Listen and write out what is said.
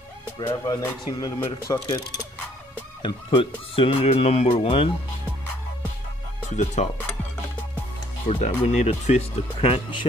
Grab an 18mm socket and put cylinder number 1 to the top. For that we need to twist the crankshaft.